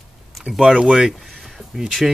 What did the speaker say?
And by the way, when you change